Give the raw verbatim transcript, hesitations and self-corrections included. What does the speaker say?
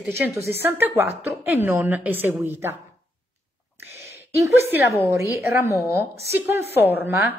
Millesettecentosessantaquattro e non eseguita. In questi lavori Rameau si conforma